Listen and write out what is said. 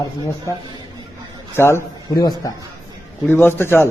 বস্তা। চাল? 20 বস্তা। 20 বস্তা চাল।